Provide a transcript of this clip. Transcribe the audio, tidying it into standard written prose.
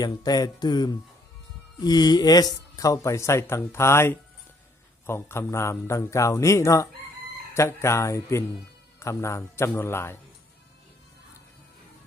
ຽງແຕ່ຕື່ມ es ເຂົ້າໄປໃສ່ທາງທ້າຍຂອງຄຳນາມດັ່ງກ່າວນີ້ເນາະ ຈະກາຍເປັນຄຳນາມຈຳນວນຫຼາຍ.